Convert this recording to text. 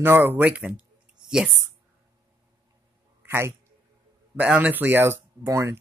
Nora Wakeman. Yes. Hi. But honestly, I was born in